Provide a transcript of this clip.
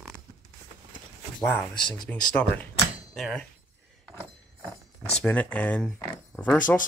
Wow, this thing's being stubborn. There. And spin it and reverse also.